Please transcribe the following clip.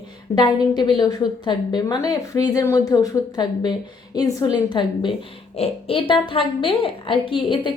Dining টেবিলে ওষুধ থাকবে, মানে ফ্রিজের মধ্যে ওষুধ থাকবে, ইনসুলিন থাকবে, এটা থাকবে আর কি। এতে।